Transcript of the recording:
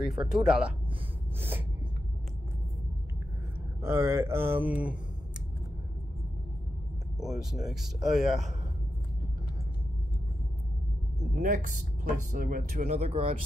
For $2. Alright, what was next? Oh yeah. Next place I went to, another garage.